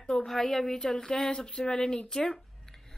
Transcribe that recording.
तो भाई अभी चलते हैं सबसे पहले नीचे।